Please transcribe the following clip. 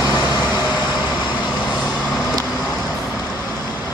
(no speech)